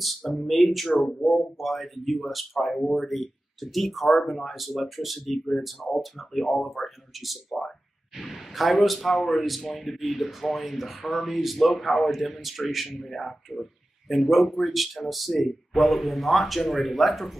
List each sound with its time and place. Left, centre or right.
0.3 s speech: centre
1.0 s speech: centre
1.6 s speech: centre